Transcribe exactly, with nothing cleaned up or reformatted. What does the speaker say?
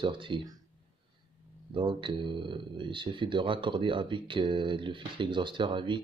Sortie. Donc, euh, il suffit de raccorder avec euh, le filtre exhausteur avec.